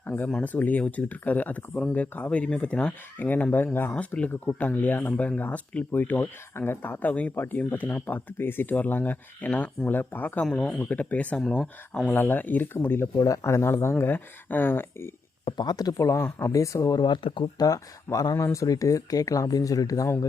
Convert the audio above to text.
அங்கே மனசு வழியே யோசிச்சுக்கிட்டு இருக்காரு. அதுக்கப்புறம் இங்கே காவேரியுமே பார்த்தீங்கன்னா எங்கே நம்ம இங்கே ஹாஸ்பிட்டலுக்கு கூப்பிட்டாங்க இல்லையா, நம்ம இங்கே ஹாஸ்பிட்டல் போயிட்டோம், அங்கே தாத்தாவையும் பாட்டியும் பார்த்தீங்கன்னா பார்த்து பேசிட்டு வரலாங்க. ஏன்னா உங்களை பார்க்காமலும் உங்ககிட்ட பேசாமலும் அவங்களால இருக்க முடியல போல், அதனால தாங்க பார்த்துட்டு போகலாம் அப்படியே ஒரு வார்த்தை கூப்பிட்டா வரானான்னு சொல்லிட்டு கேட்கலாம் அப்படின்னு சொல்லிட்டு தான் அவங்க.